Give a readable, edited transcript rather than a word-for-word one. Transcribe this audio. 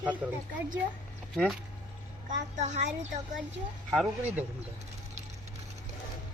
ખાતર. તો કરજો. હે? કાંક તો સારું તો કરજો. સારું કરી દઉં તમને.